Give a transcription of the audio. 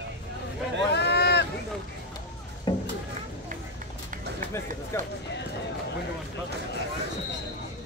Just missed it. Let's go.